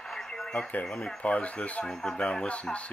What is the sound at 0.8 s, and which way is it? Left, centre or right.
Speech, left.